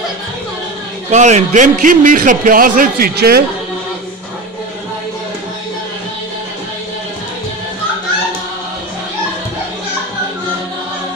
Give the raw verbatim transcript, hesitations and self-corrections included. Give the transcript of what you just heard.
Կարեն, դեմքի մի խփի, ասեցի, չէ՞։